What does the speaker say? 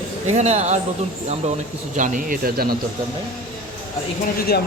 এখানে আর নতুন আমরা অনেক কিছু জানি, এটা জানার দরকার নেই। আর এখানে যদি আমরা